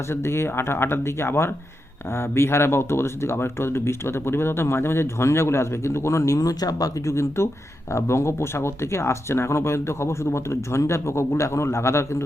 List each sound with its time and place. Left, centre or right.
0.1 s speech: left